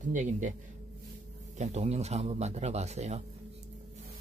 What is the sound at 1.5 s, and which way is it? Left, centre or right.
A man's voice, right.